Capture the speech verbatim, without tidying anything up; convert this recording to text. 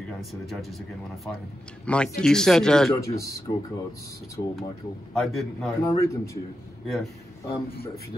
Going to the judges again when I fight him. Did Mike, you said see the uh, judges' scorecards at all, Michael? I didn't know. Can I read them to you? Yeah. Um, but if you